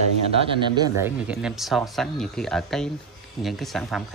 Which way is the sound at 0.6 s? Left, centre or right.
Centre.